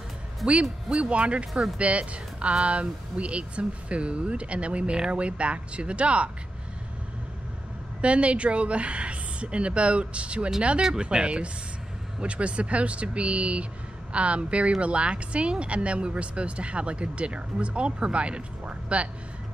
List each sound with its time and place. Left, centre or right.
0.5 s speech: right
8.0 s speech: right
10.8 s speech: right